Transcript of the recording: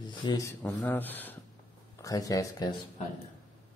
Здесь у нас хозяйская спальня.